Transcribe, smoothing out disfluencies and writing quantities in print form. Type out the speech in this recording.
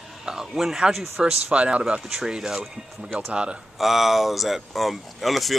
How'd you first find out about the trade for Miguel Tejada? I was on the field.